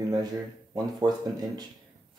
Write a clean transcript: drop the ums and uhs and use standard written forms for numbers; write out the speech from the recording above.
We measure 1/4 of an inch.